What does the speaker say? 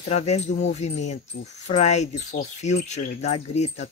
Através do movimento Friday for Future da Greta.